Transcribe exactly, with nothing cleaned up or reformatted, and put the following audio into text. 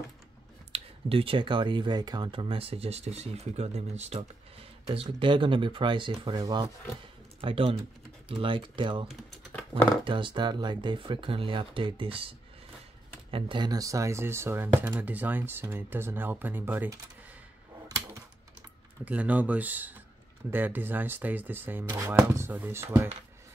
Do check out eBay account or messages to see if you got them in stock. There's, they're gonna be pricey for a while. I don't like Dell when it does that, like they frequently update this antenna sizes or antenna designs. I mean, it doesn't help anybody. With Lenovo's, their design stays the same a while, so this way.